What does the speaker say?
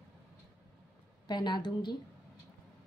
पहना दूंगी।